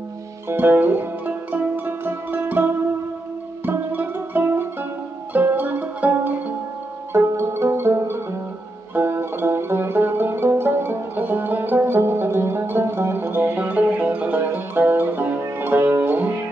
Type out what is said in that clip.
(no speech)